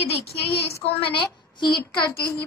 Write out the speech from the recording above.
देखिए, ये इसको मैंने हीट करके ही।